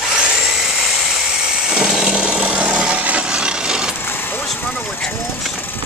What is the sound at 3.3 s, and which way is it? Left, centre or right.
Wood, right.